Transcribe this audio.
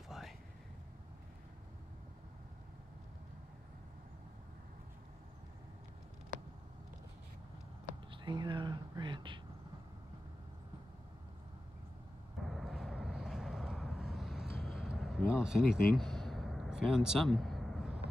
Fly. Just hanging out on a branch. Well, if anything, found something.